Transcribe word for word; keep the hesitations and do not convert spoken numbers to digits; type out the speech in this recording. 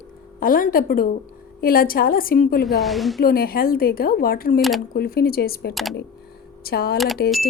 అలాంటప్పుడు ఇలా చాలా సింపుల్గా ఇంట్లోనే హెల్తీగా వాటర్ మిలన్ కుల్ఫీని చేసి పెట్టండి. చాలా టేస్టీ.